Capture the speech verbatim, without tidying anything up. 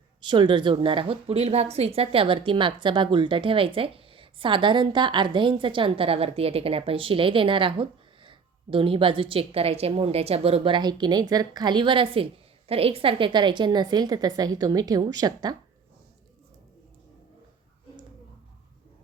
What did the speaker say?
Shoulder जोडणार आहोत. पुढील भाग सुईचा, त्यावरती मागचा भाग उलटा ठेवायचा आहे. साधारणतः अर्ध्या इंचाच्या अंतरावरती या ठिकाणी आपण शिलाई देणार आहोत. दोन्ही बाजू चेक करायचे, मोंढ्याच्या बरोबर आहे की नाही. जर खालीवर असेल तर एकसारखे करायचे, नसेल तर तसंही तुम्ही ठेवू शकता.